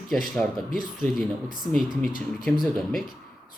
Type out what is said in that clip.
Yaşlarda bir süreliğine otizm eğitimi için ülkemize dönmek.